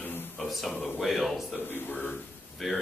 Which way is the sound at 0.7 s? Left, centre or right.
Left.